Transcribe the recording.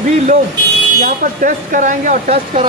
भी लोग यहाँ पर टेस्ट कराएंगे और टेस्ट करा।